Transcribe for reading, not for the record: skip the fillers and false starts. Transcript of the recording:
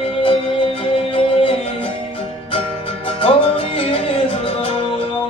Holy is the Lord.